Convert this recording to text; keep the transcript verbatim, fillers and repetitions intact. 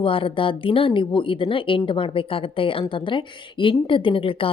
ವಾರದ ದಿನ ನೀವು ಇದನ್ನು ಎಂಡ್ ಮಾಡಬೇಕಾಗತ್ತೆ. ಅಂತಂದರೆ ಎಂಟು ದಿನಗಳ ಕಾಲ.